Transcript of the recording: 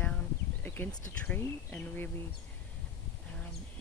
Down against a tree and really